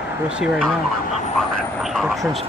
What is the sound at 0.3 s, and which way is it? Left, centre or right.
Speech, centre.